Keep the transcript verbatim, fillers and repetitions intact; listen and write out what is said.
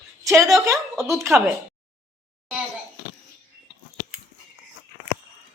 ছেড়ে দে ওকে, ও দুধ খাবে।